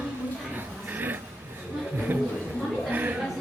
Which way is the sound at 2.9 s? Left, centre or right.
Right.